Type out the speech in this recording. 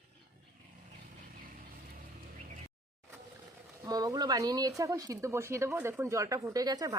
মোমোগুলো বানিয়ে নিয়েছি, এখন সিদ্ধ বসিয়ে দেবো। দেখুন জলটা ফুটে গেছে।